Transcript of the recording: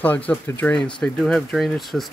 Clogs up the drains. They do have drainage systems.